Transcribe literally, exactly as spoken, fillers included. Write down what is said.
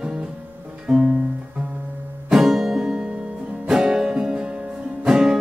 (no speech)